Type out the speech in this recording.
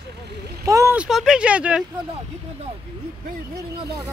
Po unë s'po bëj gjë. Ka lagi, ka lagi, ik bëj merri nga laga.